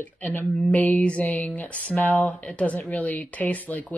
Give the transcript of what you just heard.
An amazing smell. It doesn't really taste like